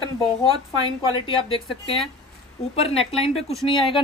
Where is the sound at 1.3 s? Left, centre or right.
Centre.